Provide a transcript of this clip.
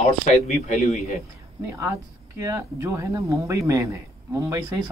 North side भी फैली हुई है? नहीं, आज क्या जो है ना, मुंबई मेन है, मुंबई से ही।